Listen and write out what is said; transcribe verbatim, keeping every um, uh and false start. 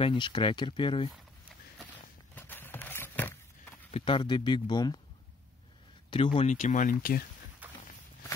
Spanish Cracker первый. Петарды Big Bomb. Треугольники маленькие.